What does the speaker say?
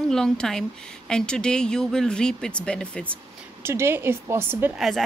Long time, and today you will reap its benefits. Today, if possible, as I